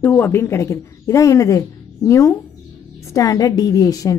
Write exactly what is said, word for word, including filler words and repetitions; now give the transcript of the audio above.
Two அப்படின்னு கிடைக்குது. இதான் என்னது? New standard deviation.